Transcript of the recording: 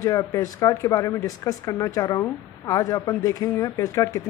Page card के बारे में डिस्कस करना चाह रहा हूँ। आज अपन देखेंगे पेज कार्ड कितने।